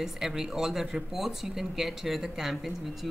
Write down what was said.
All the reports you can get here, the campaigns which you